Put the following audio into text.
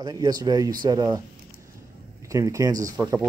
I think yesterday you said you came to Kansas for a couple.